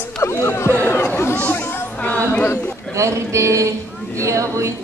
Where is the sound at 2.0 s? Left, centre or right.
Centre.